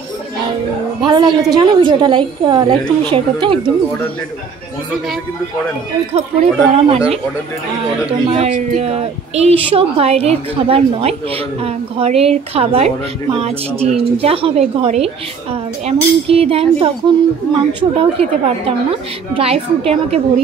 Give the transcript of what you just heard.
আর ভালো লাগলে তো জানো ভিডিওটা like comment share করতে একদমই। ওর খপ্পরে পড়া মানে তোমার এইসব বাইরের খাবার নয়, ঘরের খাবার, মাছ ডিম যা হবে ঘরে। এমনকি দেন তখন মাংসটাও খেতে পারতাম না, ড্রাই ফ্রুটে আমাকে ভরিয়ে।